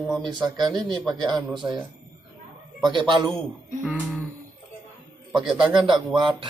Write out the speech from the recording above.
Memisahkan ini pakai anu saya, pakai palu. Pakai tangan tidak kuat.